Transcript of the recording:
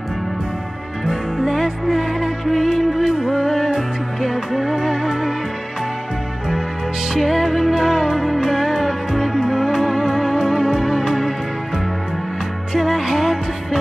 Last night I dreamed we were together, sharing all the love we'd known, till I had to.